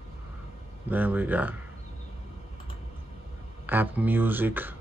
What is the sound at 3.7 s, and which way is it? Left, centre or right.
Speech, centre.